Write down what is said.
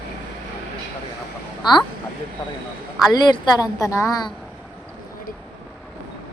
ಹಾಂ, ಅಲ್ಲಿ ಇರ್ತಾರಂತನಾ? ನೋಡಿ.